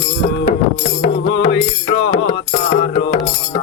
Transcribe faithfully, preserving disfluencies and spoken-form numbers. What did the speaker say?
তুই প্রতারণা।